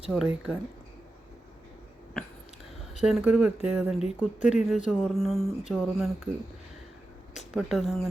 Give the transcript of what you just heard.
ചോറ് കഴിക്കാൻ. പക്ഷെ എനിക്കൊരു പ്രത്യേകത ഉണ്ട്, ഈ കുത്തരീന്റെ ചോറൊന്നും എനിക്ക് പെട്ടെന്ന് അങ്ങനെ.